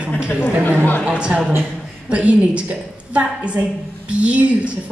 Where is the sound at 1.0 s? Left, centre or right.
Right.